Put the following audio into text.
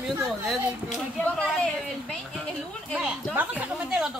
Póngale el 20, el 1, el 2. Vamos a cometer otro.